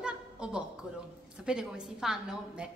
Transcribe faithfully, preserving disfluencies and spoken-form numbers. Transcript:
O boccolo. Sapete come si fanno? Beh,